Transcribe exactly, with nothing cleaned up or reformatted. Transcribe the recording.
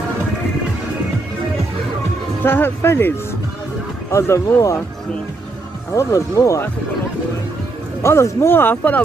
Is that Fenny's? Oh, there's more. I thought there was more. Oh, there's more. I thought that